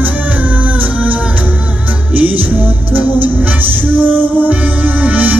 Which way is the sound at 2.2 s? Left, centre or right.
Right.